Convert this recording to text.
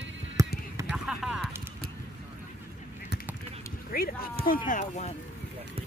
Great up on that one.